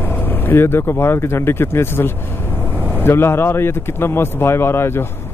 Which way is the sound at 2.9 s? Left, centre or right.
Left.